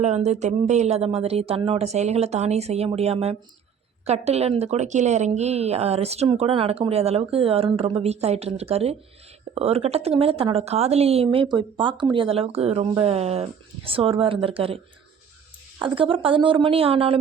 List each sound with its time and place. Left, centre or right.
0.0 s a woman's voice: right
15.8 s a woman's voice: right